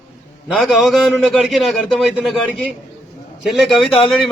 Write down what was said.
నాకు అవగాహన ఉన్న కాడికి, నాకు అర్థమవుతున్న కాడికి చెల్లె కవిత ఆల్రెడీ.